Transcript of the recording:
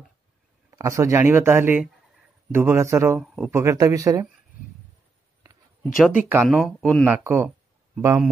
ଆସ ଜାଣିବା ତାହେଲେ ଦୁବ ଘାସର ଉପକାରିତା ବିଷୟରେ। ଯଦି କାନ ଓ ନାକ ବା।